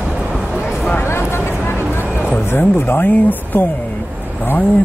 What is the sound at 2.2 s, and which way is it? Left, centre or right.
Speech, left.